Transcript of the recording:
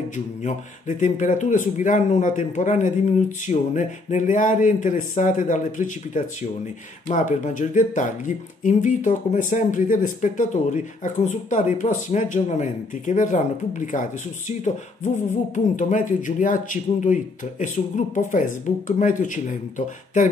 Giugno. Le temperature subiranno una temporanea diminuzione nelle aree interessate dalle precipitazioni, ma per maggiori dettagli invito come sempre i telespettatori a consultare i prossimi aggiornamenti che verranno pubblicati sul sito www.meteogiuliacci.it e sul gruppo Facebook Meteo Cilento.